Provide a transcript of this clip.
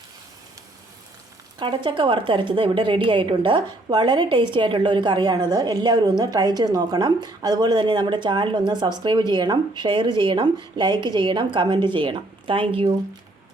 കടച്ചക്ക വറുത്തരച്ചത് ഇവിടെ റെഡി ആയിട്ടുണ്ട്. വളരെ ടേസ്റ്റി ആയിട്ടുള്ള ഒരു കറിയാണിത്. എല്ലാവരും ഒന്ന് ട്രൈ ചെയ്ത് നോക്കണം. അതുപോലെ തന്നെ നമ്മുടെ ചാനലൊന്ന് സബ്സ്ക്രൈബ് ചെയ്യണം, ഷെയർ ചെയ്യണം, ലൈക്ക് ചെയ്യണം, കമൻറ്റ് ചെയ്യണം. Thank.